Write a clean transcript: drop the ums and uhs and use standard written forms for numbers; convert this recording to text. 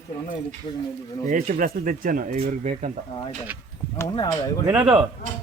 ఉన్నాయి తెచ్చిపెట్టండి. పేస్ట్ బ్రష్లు తెచ్చాను ಇವ್ರಿಗೆ ಬೇಕಂತ. ಆಯ್ತು ಆಯ್ತು, ఉన్నాయి అవి కూడా. వినోదు.